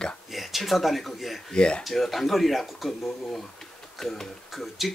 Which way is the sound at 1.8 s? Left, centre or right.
Centre.